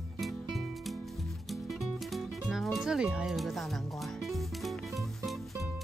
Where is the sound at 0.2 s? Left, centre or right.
Centre.